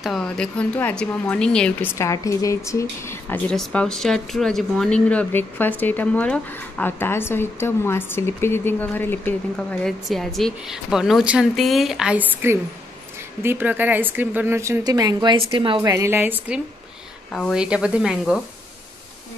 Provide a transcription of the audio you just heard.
ତ ଦେଖନ୍ତୁ, ଆଜି ମୋ ମର୍ଣ୍ଣିଂ ଏଇଠୁ ଷ୍ଟାର୍ଟ ହେଇଯାଇଛି। ଆଜିର ସ୍ପାଉସ୍ ଚାର୍ଟରୁ ଆଜି ମର୍ଣ୍ଣିଂର ବ୍ରେକଫାଷ୍ଟ ଏଇଟା ମୋର। ଆଉ ତା ସହିତ ମୁଁ ଆସିଛି ଲିପି ଦିଦିଙ୍କ ଘରେ। ଲିପି ଦିଦିଙ୍କ ଘରେ ଅଛି, ଆଜି ବନଉଛନ୍ତି ଆଇସ୍କ୍ରିମ୍। ଦୁଇ ପ୍ରକାର ଆଇସ୍କ୍ରିମ୍ ବନଉଛନ୍ତି, mango ice cream ଆଉ vanilla ice cream. ଆଉ ଏଇଟା ବୋଧେ ମ୍ୟାଙ୍ଗୋ।